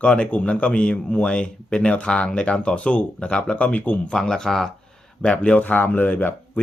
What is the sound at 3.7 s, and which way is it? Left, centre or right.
Speech, left.